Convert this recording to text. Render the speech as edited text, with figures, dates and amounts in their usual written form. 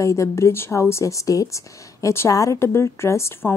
By the Bridge House Estates, a charitable trust.